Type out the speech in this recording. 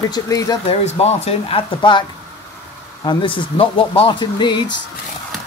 Championship leader. There is Martin at the back. And this is not what Martin needs.